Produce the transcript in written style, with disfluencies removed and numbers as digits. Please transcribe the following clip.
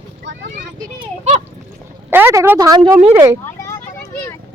এই দেখলো ধান জমি রে।